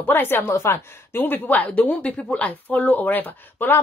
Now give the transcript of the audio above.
When I say I'm not a fan, there won't be people I follow or whatever. But I'm